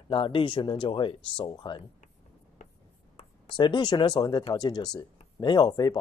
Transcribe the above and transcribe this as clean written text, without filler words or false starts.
那力学能就会守恒。所以力学能守恒的条件就是没有非饱。